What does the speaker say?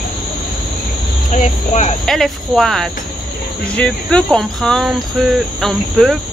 Elle est froide. Elle est froide. Je peux comprendre un peu.